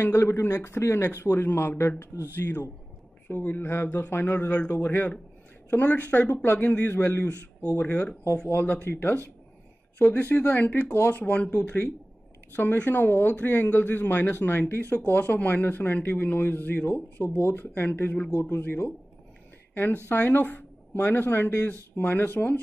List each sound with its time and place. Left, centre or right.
0.0 s speech: left
4.5 s speech: centre
8.5 s speech: left